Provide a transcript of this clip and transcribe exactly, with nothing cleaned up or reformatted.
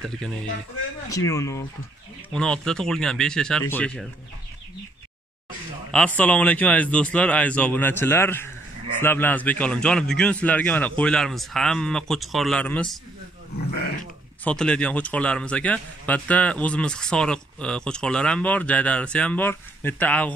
Ikki ming o'n olti. O'n oltida tug'ilgan, besh yashar qo'y. besh yashar. Assalomu alaykum aziz do'stlar, aziz obunachilar. Sizlar bilan Azizbek Olimjonov. Bugun sizlarga mana qo'ylarimiz, hamma qo'chqorlarimiz, sotiladigan qo'chqorlarimiz ekan. Bu yerda o'zimiz Hisori qo'chqorlar ham bor, jaydarisi ham bor. Bu yerda.